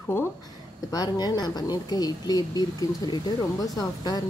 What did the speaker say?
Home. இது பாருங்கள், நான் பண்ணியிருக்கேன் இட்லி எப்படி இருக்குன்னு சொல்லிட்டு ரொம்ப சாஃப்டாக.